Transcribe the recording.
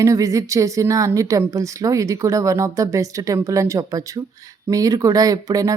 నేను విజిట్ చేసిన అన్ని టెంపుల్స్లో ఇది కూడా one of the best temple అని చెప్పొచ్చు. మీరు కూడా ఎప్పుడైనా.